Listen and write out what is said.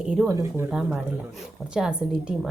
എരിവൊന്നും കൂട്ടാൻ പാടില്ല. കുറച്ച് അസിഡിറ്റിയും.